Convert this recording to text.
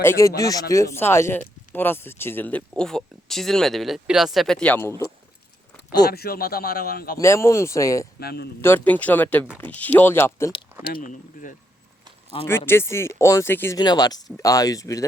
Ege düştü. Sadece burası çizildi. Çizilmedi bile. Biraz sepeti yamuldu. Bu. Bana bir şey olmadı ama arabanın kapısı. Memnun musun Ege? Memnunum. 4000 kilometre yol yaptın. Memnunum. Güzel. Anlarım. Bütçesi 18 bine var A101'de.